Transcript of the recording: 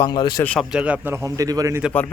বাংলাদেশের সব জায়গায় আপনারা হোম ডেলিভারি নিতে পারবেন।